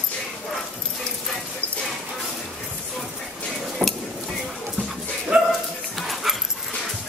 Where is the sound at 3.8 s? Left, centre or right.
Centre.